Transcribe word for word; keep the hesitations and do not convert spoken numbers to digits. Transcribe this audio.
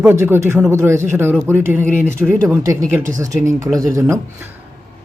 এরপর যে কয়েকটি শূন্যপদ রয়েছে, সেটা হলো পলিটেকনিক্যাল ইনস্টিটিউট এবং technical teachers training কলেজের জন্য।